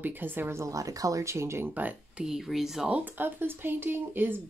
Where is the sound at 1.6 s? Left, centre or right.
Right.